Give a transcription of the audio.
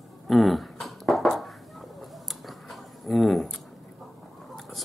Mmm. Mmm.